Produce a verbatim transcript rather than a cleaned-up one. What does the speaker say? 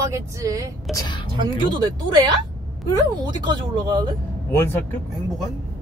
하겠지. 장교도 내 또래야? 그래? 그럼 어디까지 올라가야 돼? 원사급? 행복한?